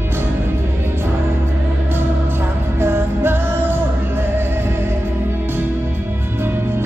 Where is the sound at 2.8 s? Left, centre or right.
Right.